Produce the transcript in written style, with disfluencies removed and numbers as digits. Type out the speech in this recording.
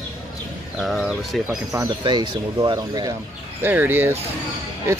Let's see if I can find the face and we'll go out on that. There it is. It's